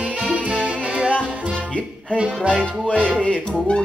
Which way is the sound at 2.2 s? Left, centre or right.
Right.